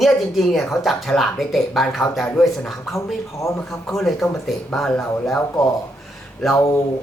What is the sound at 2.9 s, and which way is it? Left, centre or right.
Speech, left.